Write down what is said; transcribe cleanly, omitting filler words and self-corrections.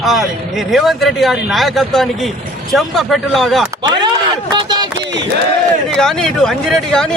రేవంత్ రెడ్డి గారి నాయకత్వానికి చెంప పెట్టులాగా కానీ ఇటు అంజిరెడ్డి కానీ.